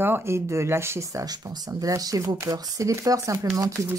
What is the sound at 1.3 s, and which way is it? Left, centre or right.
Speech, right.